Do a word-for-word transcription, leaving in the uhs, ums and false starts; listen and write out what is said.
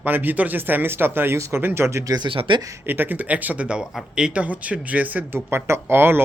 মানে ভিতর যে স্যামিসটা আপনারা ইউজ করবেন জর্জেট ড্রেসের সাথে, এটা কিন্তু একসাথে দেওয়া। আর এইটা হচ্ছে ড্রেসের দোপাট্টা অল।